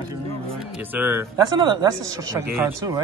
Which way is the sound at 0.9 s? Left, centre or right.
Centre.